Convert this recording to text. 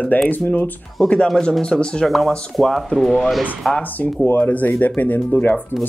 10 minutos, o que dá mais ou menos para você jogar umas 4 horas a 5 horas aí, dependendo do gráfico que você